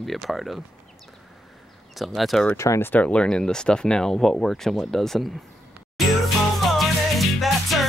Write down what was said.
Be a part of. So that's why we're trying to start learning the stuff now, what works and what doesn't. Beautiful morning that